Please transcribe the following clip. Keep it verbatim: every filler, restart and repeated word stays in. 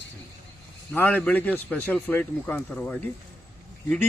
ನಾಳೆ ಬೆಳಿಗ್ಗೆ special flight ಮುಖಾಂತರವಾಗಿ ಇಡೀ.